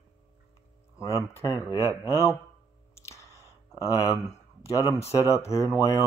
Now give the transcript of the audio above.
Where I'm currently at now. Got them set up here in Wyoming.